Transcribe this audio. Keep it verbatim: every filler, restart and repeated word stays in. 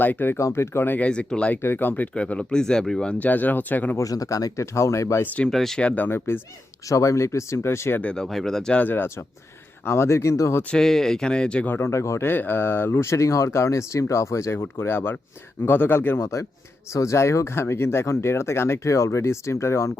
লাইকটারে complete করে নাই guys, একটু লাইকটারে কমপ্লিট করে ফেলো প্লিজ এভরিওয়ান। যারা যারা হচ্ছে এখনো পর্যন্ত কানেক্টেড হও নাই বা স্ট্রিমটারে শেয়ার দাও নাই, প্লিজ সবাই মিলে একটু স্ট্রিমটারে শেয়ার দিয়ে দাও ভাই ব্রাদার যারা যারা আছো। আমাদের কিন্তু হচ্ছে এইখানে যে ঘটনাটা ঘটে, লোডশেডিং হওয়ার কারণে স্ট্রিমটা অফ হয়ে যায় হুট করে আবার গতকালকের মতোই। সো যাই হোক, আমি কিন্তু এখন ডেটাতে কানেক্ট হয়ে অলরেডি স্ট্রিমটারে অন।